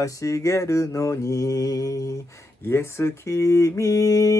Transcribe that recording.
茂るのに、イエス君。